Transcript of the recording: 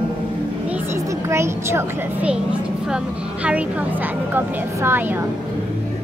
This is the Great Chocolate Feast from Harry Potter and the Goblet of Fire.